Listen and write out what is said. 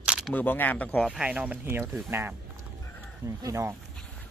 มือบ่งามต้องขออภัยเนาะ มันเหี่ยวถืกน้ำ พี่น้อง